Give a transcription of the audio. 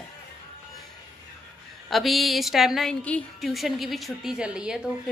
अभी इस टाइम ना इनकी ट्यूशन की भी छुट्टी चल रही है, तो फिर।